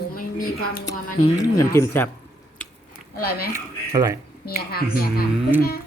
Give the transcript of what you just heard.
มันมีความนัวมา น้ำจิ้มแซ่บ อร่อยไหม อร่อย เมียทำเมียทำ